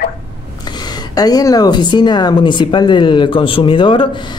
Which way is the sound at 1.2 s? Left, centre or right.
Centre.